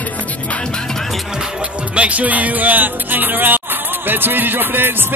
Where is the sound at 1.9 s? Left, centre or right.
Right.